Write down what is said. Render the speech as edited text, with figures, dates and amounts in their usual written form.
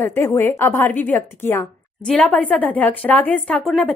करते हुए आभार भी व्यक्त किया। जिला परिषद अध्यक्ष राकेश ठाकुर ने।